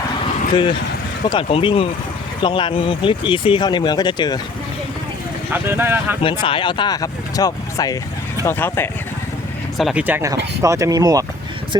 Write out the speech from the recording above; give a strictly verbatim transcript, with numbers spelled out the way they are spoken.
คือเมื่อก่อนผมวิ่ง long run หรือ easy เข้าในเมืองก็จะเจอ ครับเดินได้นะครับ เหมือนสาย ultra ครับ ชอบใส่รองเท้าแตะ สำหรับพี่แจ็คนะครับ ก็จะมีหมวกซึ่ง